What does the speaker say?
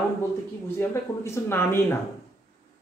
বলতে কি বুঝি আমরা? কোনো কিছুর নামই নাউন।